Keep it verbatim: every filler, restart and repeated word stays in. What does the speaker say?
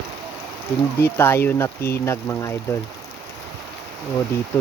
Hindi tayo natinag, mga idol. O dito.